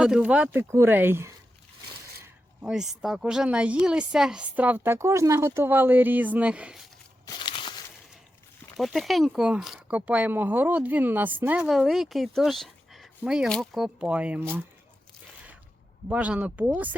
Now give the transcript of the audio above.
Годувати курей. Ось так, уже наїлися, страв також наготували різних. Потихеньку копаємо город, він у нас невеликий, тож ми його копаємо. Бажано по осені.